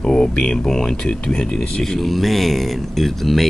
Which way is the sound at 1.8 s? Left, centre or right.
Centre.